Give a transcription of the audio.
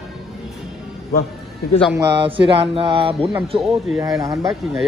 Vâng, thì cái dòng sedan 4 5 chỗ thì hay là hatchback thì nhà.